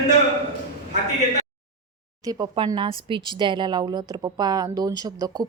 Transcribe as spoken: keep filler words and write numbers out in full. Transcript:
हाती घेता. ते पप्पांना स्पीच द्यायला लावलं, तर पप्पा दोन शब्द खूप.